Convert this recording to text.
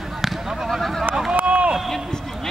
Brawo!